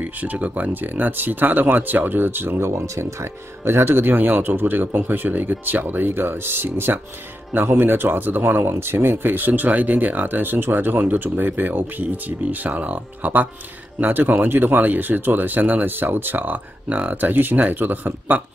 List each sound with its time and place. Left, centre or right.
0.0 s speech: right
3.6 s a man's voice: right
6.0 s speech: right
7.5 s a man's voice: right
9.5 s speech: right
11.0 s a man's voice: right
12.3 s speech: right